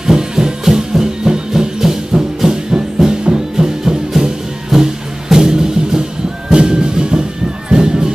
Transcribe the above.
(no speech)